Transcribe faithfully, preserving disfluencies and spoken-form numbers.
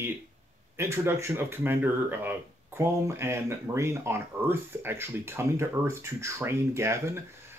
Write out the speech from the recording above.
The introduction of Commander uh, Quom and Marine on Earth, actually coming to Earth to train Gavin.